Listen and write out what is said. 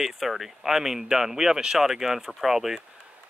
8:30. I mean done. We haven't shot a gun for probably